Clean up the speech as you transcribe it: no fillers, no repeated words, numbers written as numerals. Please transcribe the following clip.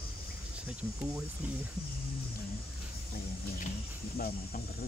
ស្អីចម្ពោះស៊ី បើមកចង់ទៅ។